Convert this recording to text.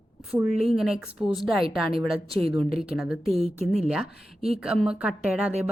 Fully ഇങ്ങനെ exposed ആയിട്ടാണ് ഇവിടെ ചെയ്തുകൊണ്ടിരിക്കുന്നത്, തേക്കുന്നില്ല. ഈ കട്ടയുടെ അതേ.